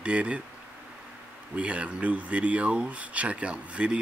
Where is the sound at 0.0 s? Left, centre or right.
Right.